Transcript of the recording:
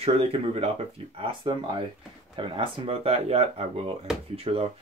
Sure, they can move it up if you ask them. I haven't asked them about that yet. I will in the future though.